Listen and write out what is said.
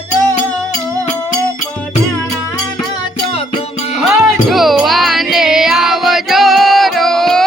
પડાણાના ચોકમાં. જોવાને આવજો.